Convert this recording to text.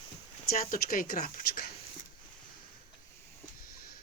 Цяточка і крапочка.